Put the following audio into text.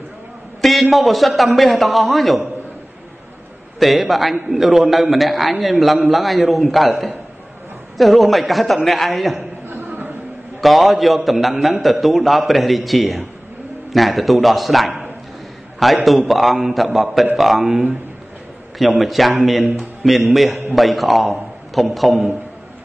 ទាញមកបើសិតតែមាសទាំងអស់ហ្នឹងញោមទេ។ បើអញរស់នៅម្នាក់អញឯងម្លឹងម្លឹងអញរស់មិនកើតទេ ទៅរស់មិនកើតតែម្នាក់ឯង។ ក៏យកតំណែងហ្នឹងទៅទូលដល់ព្រះរាជាណា ទៅទូលដល់ស្ដេច ហើយទូលព្រះអង្គថា បពិតព្រះអង្គ ខ្ញុំម្ចាស់មានមាស3ក្អមធំធំ។